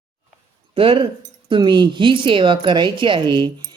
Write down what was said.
तर तुम्ही ही सेवा करायची आहे.